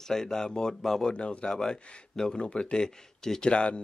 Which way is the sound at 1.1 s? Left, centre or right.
Left.